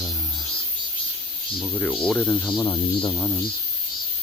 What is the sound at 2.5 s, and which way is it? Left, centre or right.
Speech, centre.